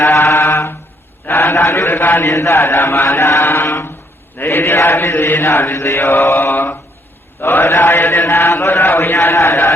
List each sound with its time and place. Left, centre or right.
0.0 s mantra: left
1.3 s a man's voice: left
1.6 s chant: left
1.9 s chant: left
2.2 s chant: left
6.5 s chant: left